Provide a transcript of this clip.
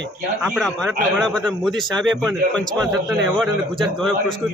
આપણા ભારતના વડાપ્રધાન મોદી સાહેબે પણ પંચમહાલ રત્ન એવોર્ડ અને ગુજરાત ગૌરવ પુરસ્કૃત.